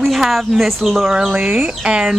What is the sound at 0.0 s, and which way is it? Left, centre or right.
Speech, centre.